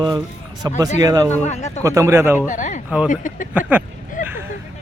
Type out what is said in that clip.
ಸಬ್ಬಸಿಗೆ ಅದಾವು, ಕೊತ್ತಂಬರಿ ಅದಾವು. ಹೌದು.